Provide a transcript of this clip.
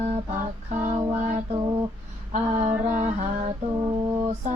bhagavato arahato.